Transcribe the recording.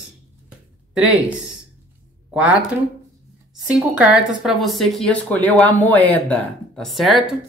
3, 4, 5 cartas para você que escolheu a moeda, tá certo?